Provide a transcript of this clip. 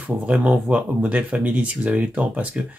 Il faut vraiment voir Model Family si vous avez le temps parce que